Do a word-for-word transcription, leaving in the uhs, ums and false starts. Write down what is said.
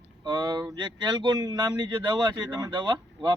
અ, જે કેલ્ગોન નામની જે દવા છે એ તમે દવા વાપરી.